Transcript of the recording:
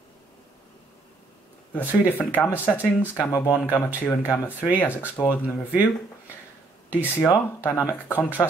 There are three different gamma settings, Gamma 1, Gamma 2 and Gamma 3, as explored in the review. DCR, dynamic contrast.